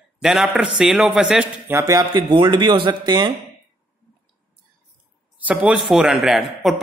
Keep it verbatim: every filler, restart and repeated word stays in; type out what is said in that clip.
Then after sale of asset, यहाँ पे आपके गोल्ड भी हो सकते हैं, suppose four hundred और।